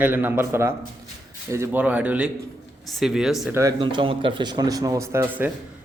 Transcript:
Number করা। এই যে বড় হাইড্রোলিক সিবিএস, এটাও একদম চমৎকার ফ্রেশ কন্ডিশন অবস্থায় আছে।